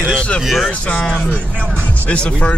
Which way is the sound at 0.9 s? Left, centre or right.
Centre.